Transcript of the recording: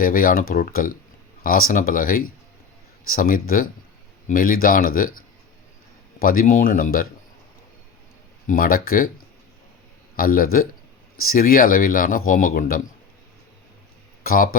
தேவையான பொருட்கள்: ஆசன பலகை, சமித்து, மெலிதானது, 13 நம்பர், மடக்கு அல்லது சிறிய அளவிலான ஹோமகுண்டம், காப்பர்.